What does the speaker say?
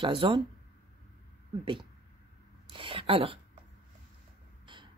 La zone B. Alors.